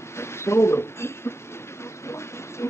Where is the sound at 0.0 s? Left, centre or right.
Left.